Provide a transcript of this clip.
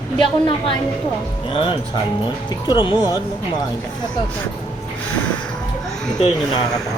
Hindi ako nakain ito ah. Yan, salmon. Picture mo, ano kumakain ka. Ito, ito. Ito yun yung nakakatakot.